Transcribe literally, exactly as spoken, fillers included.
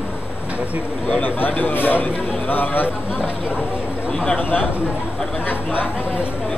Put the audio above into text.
Card ఉందా? Card పనిచేస్తుందా?